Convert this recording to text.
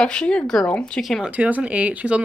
Actually a girl. She came out in 2008. She's on